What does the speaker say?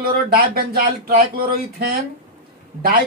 Dibenzyl trichloroethane, di.